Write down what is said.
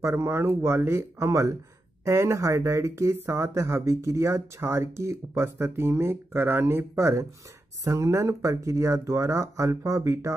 परमाणु वाले अम्ल एनहाइड्राइड के साथ अभिक्रिया क्षार की उपस्थिति में कराने पर संघनन प्रक्रिया द्वारा अल्फा बीटा